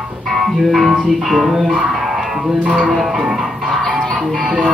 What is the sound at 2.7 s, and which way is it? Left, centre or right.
Music, right.